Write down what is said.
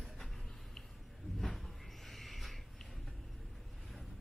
(no speech)